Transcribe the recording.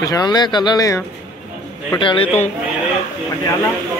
پچھان لیا؟ کل والے آ پٹیالے توں۔ پٹیالہ۔